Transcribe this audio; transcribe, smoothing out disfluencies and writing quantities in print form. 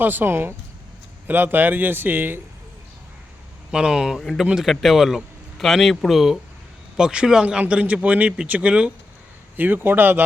కోసం ఇలా తయారు చేసి మనం ఇంటి ముందు కట్టేవాళ్ళం. కానీ ఇప్పుడు పక్షులు అంతరించిపోయి పిచ్చుకలు ఇవి కూడా.